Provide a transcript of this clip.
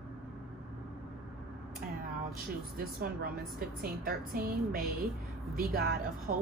And I'll choose this one, Romans 15:13. May the God of hope